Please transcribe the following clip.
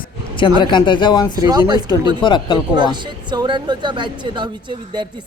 Chandrakant Chavan, Shreeji news 24, Akkalkuwa. 1994च्या बॅचचे दहावीचे विद्यार्थी.